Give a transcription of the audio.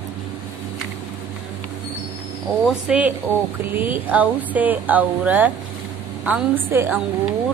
ओ से ओखली, औ से औरत, अंग से अंगूर।